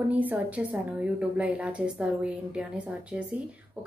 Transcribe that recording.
కొన్ని సర్చ్ చేశాను యూట్యూబ్లో ఎలా చేస్తారు ఏంటి అని సర్చ్ చేసి ఒక